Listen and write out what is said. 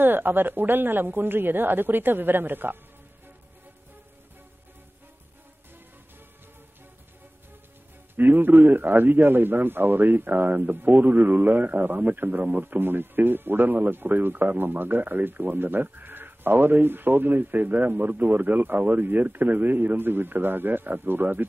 அவர் உடல் நலம் குன்றியது, அது குறித்த விவரம் இருக்கா? இன்று அதிகாலை தான் அவரை இந்த போரூரில் உள்ள ராமச்சந்திரா மருத்துவமனைக்கு உடல்நலக்குறைவு காரணமாக அழைத்து வந்தனர். அவரை சோதனை செய்த மருத்துவர்கள் அவர் ஏற்கனவே இறந்து விட்டதாக அது ஒரு